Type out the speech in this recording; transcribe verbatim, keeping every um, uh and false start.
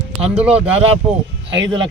అందులో దాదాపు ఐదు లక్షల.